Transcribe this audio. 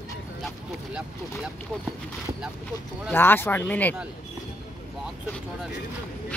Left కొట్టు, left కొట్టు, left కొట్టు, లెఫ్ట్ కొట్టు, చూడాలి. Last 1 minute. Box చూడాలి.